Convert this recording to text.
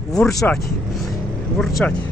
Вурчать. Вурчать.